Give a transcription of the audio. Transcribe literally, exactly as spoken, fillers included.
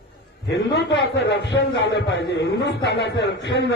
हिंदुत्वाचं रक्षण झालं पाहिजे, हिंदुस्थानाचं रक्षण.